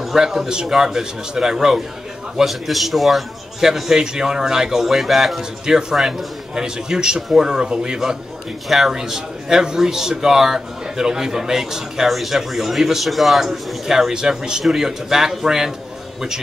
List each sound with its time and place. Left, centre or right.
0.0 s a man's voice: centre
2.4 s a man's voice: centre
6.5 s a man's voice: centre
8.6 s a man's voice: centre